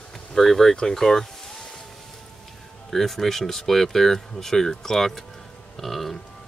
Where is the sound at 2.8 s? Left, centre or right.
Centre.